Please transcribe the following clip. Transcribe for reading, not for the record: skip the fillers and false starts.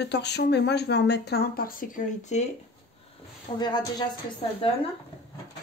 De torchon, mais moi je vais en mettre un par sécurité. On verra déjà ce que ça donne.